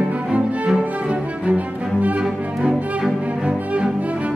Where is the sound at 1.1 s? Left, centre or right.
Right.